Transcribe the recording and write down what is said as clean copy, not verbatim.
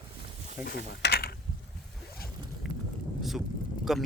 ให้ดูมา สุกก็มี